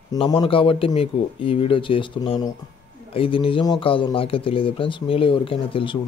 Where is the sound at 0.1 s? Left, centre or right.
Centre.